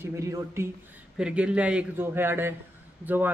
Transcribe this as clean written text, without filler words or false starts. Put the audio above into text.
थी मेरी रोटी। फिर गेल्या एक जो है आड़े जवार।